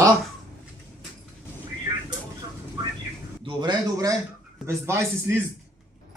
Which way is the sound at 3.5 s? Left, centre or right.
Centre.